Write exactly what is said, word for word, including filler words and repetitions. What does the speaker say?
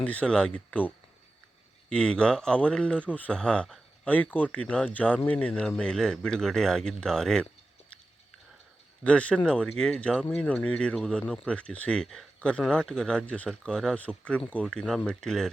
ಬಂಧಿಸಲಾಗಿತ್ತು. ಈಗ ಅವರೆಲ್ಲರೂ ಸಹ ಹೈಕೋರ್ಟಿನ ಜಾಮೀನಿನ ಮೇಲೆ ಬಿಡುಗಡೆಯಾಗಿದ್ದಾರೆ. ದರ್ಶನ್ ಅವರಿಗೆ ಜಾಮೀನು ನೀಡಿರುವುದನ್ನು ಪ್ರಶ್ನಿಸಿ ಕರ್ನಾಟಕ ರಾಜ್ಯ ಸರ್ಕಾರ ಸುಪ್ರೀಂ ಕೋರ್ಟಿನ ಮೆಟ್ಟಿಲೇರಿತ್ತು.